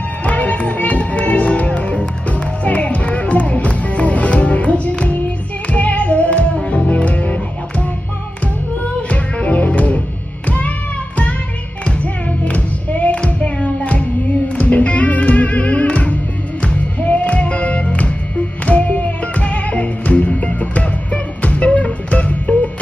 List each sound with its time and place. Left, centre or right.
0.2 s music: left
9.1 s music: left
11.8 s music: left